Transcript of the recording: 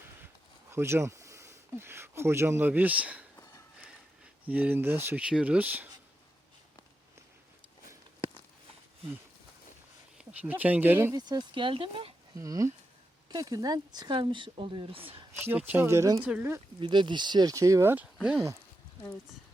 Hocam. Hocamla biz yerinden söküyoruz. Şimdi kengerin bir ses geldi mi? Hı. Kökünden çıkarmış oluyoruz. İşte Yoksa öbür kengerin türlü bir de dişi erkeği var, değil mi? Evet.